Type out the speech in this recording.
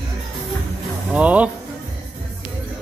Ja.